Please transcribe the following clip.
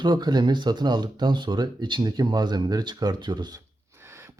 Kalemi satın aldıktan sonra içindeki malzemeleri çıkartıyoruz.